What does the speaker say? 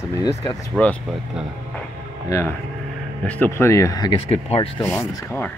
I mean, it's got this rust, but yeah, there's still plenty of, I guess, good parts still on this car.